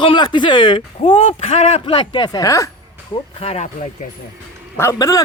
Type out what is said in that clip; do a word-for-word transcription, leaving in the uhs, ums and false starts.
কম লাগতেছে? খুব খারাপ লাগতেছে। হ্যাঁ, খুব খারাপ লাগতেছে। ভালো।